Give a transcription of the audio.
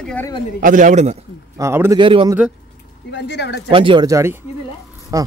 അതിൽ അവിടുന്ന് കയറി വന്നിട്ട് വഞ്ചി അവിടെ ചാടി. ആ.